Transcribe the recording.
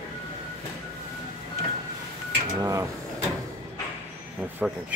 Oh, I fucking.